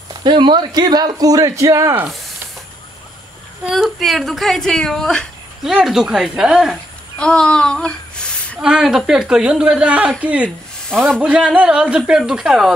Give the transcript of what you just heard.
ए मर की भेल कुहरै छियै अहाँ? पेट दुखाइ छै यो। पेट दुखाइ छै? अहाँके तऽ पेट कहियो ने दुखाइ छै, अहाँ की हमरा बुझा नहि रहल छै पेट दुखा रहल।